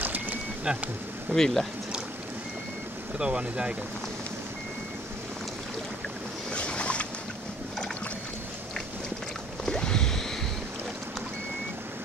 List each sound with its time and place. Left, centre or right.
0.0 s insect: right
0.7 s speech: centre
1.3 s speech: centre
3.2 s speech: centre
6.5 s boat: left
9.7 s boat: centre